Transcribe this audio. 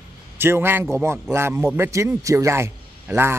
Chiều ngang của một là 1m9, chiều dài là